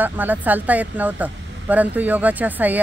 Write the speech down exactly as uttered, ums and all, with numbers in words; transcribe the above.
मला चालता येत नव्हतं, परंतु योगाच्या साह्याने.